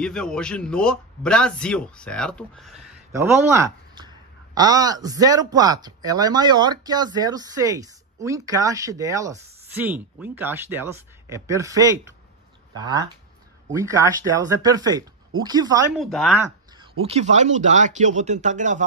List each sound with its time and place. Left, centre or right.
0.0 s a man's voice: centre
16.0 s a man's voice: centre
17.0 s speech: right